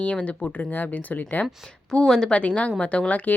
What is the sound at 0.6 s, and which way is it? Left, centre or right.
Speech, left.